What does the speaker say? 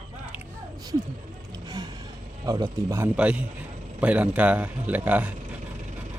เอารถที่บ้านไปร้านค้าแล้วก็